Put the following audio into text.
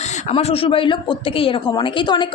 আমার শ্বশুরবাড়ির লোক প্রত্যেকেই এরকম, অনেকেই তো অনেক।